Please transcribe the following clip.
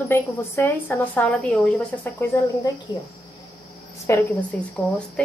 Tudo bem com vocês? A nossa aula de hoje vai ser essa coisa linda aqui, ó. Espero que vocês gostem.